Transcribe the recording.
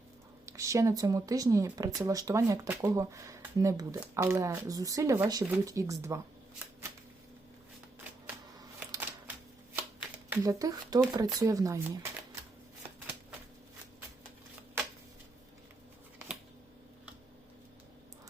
Ще на цьому тижні працевлаштування як такого не буде, але зусилля ваші будуть Х2. Для тих, хто працює в наймі.